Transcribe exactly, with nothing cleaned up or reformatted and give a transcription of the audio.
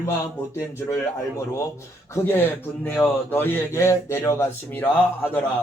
얼마 못된 줄을 알므로 크게 분내어 너희에게 내려갔음이라 하더라.